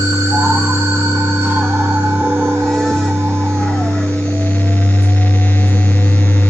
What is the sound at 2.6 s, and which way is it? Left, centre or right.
Music, centre.